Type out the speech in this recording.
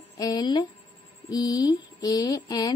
LEAN।